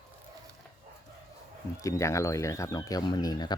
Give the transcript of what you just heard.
กินอย่างอร่อยเลยนะครับน้องแก้วมณีนะครับ